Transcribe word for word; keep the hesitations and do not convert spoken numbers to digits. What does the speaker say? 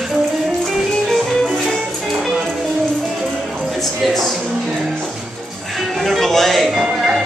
It's, it's, I'm gonna belay.